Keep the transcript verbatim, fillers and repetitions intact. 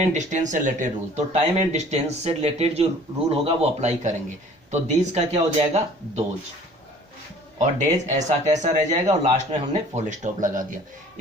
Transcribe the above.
And distance से related rule, तो time and distance से रिलेटेड जो रूल होगा वो अप्लाई करेंगे। तो दीज का क्या हो जाएगा? Those, और डेज ऐसा कैसा रह जाएगा, और लास्ट में हमने फुल स्टॉप लगा दिया।